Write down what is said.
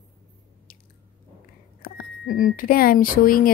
Today I am showing